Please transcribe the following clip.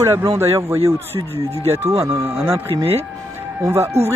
Blanc d'ailleurs, vous voyez au-dessus du gâteau, un imprimé. On va ouvrir.